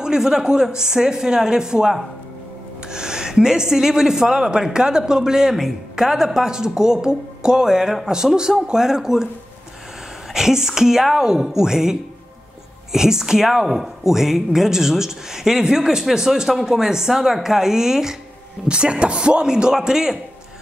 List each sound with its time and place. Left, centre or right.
0.0 s speech: centre
10.3 s speech: centre
18.7 s speech: centre